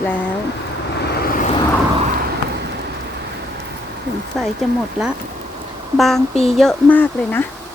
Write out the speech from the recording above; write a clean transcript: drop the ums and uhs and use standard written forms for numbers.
แล้ว สงสัยจะหมดละ บางปีเยอะมากเลยนะ